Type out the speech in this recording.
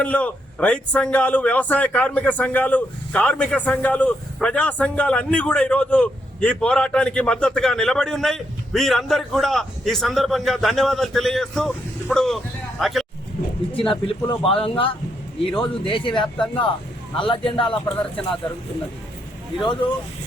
రైతు సంఘాలు, వ్యవసాయ కార్మిక సంఘాలు, కార్మిక సంఘాలు, ప్రజా సంఘాలు అన్ని కూడా ఈరోజు ఈ పోరాటానికి మద్దతుగా నిలబడి ఉన్నాయి. వీరందరికీ కూడా ఈ సందర్భంగా ధన్యవాదాలు తెలియజేస్తూ ఇప్పుడు అఖిల ఇచ్చిన పిలుపులో భాగంగా ఈరోజు దేశవ్యాప్తంగా నల్ల జెండాల ప్రదర్శన జరుగుతున్నది. ఈరోజు